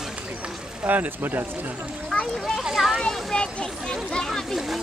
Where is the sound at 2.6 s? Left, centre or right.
Centre.